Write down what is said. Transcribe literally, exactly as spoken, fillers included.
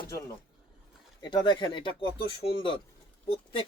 জন্য। এটা দেখেন, এটা কত সুন্দর। প্রত্যেক।